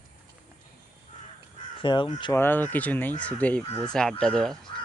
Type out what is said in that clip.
সেরকম চড়ারও কিছু নেই, শুধু এই বসে আড্ডা দেওয়ার।